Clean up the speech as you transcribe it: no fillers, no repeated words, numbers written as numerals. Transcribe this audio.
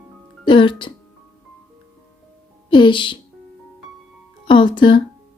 4, 5, 6.